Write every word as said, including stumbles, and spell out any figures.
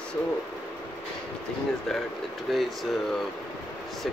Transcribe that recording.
So the thing is that today is uh,